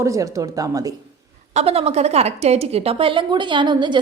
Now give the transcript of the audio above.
ചേർത്ത് കൊടുത്താൽ മതി. അപ്പോൾ നമുക്കത് കറക്റ്റായിട്ട് കിട്ടും. അപ്പോൾ എല്ലാം കൂടി ഞാനൊന്ന്